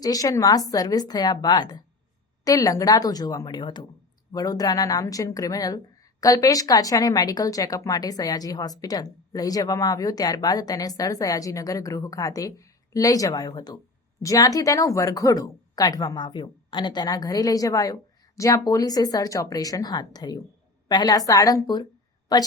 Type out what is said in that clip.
સ્ટેશનમાં સર્વિસ થયા બાદ તે લંગડાતો જોવા મળ્યો હતો. વડોદરાના નામચીન ક્રિમિનલ કલ્પેશ કાછિયાને મેડિકલ ચેકઅપ માટે સયાજી હોસ્પિટલ લઈ જવામાં આવ્યો. ત્યારબાદ તેને સર સયાજીનગર ગૃહ ખાતે લઈ જવાયો હતો, જ્યાંથી તેનો વરઘોડો કાઢવામાં આવ્યો અને તેના ઘરે લઈ જવાયો, જ્યાં પોલીસે સર્ચ ઓપરેશન હાથ ધર્યું. પહેલા સાળંગપુર, પછી